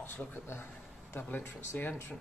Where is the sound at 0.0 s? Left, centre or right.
Left.